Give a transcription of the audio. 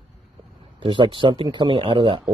There's like something coming out of that.